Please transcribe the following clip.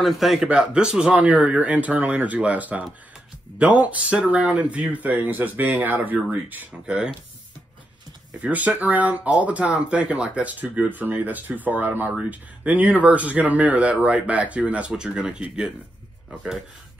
And think about, this was on your internal energy last time. Don't sit around and view things as being out of your reach, okay? If you're sitting around all the time thinking like that's too good for me, that's too far out of my reach, then the universe is going to mirror that right back to you, and that's what you're going to keep getting, okay?